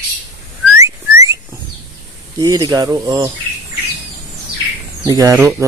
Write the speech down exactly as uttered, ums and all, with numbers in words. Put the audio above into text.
Ih, digaruk, oh. Digaruk tuh.